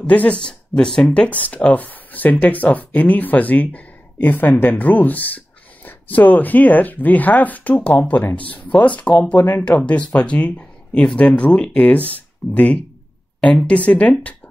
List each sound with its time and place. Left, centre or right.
0.0 s speech: centre